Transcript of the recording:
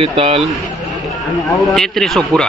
તલ. 3300 પૂરા.